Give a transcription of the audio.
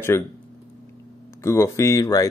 Your Google feed right.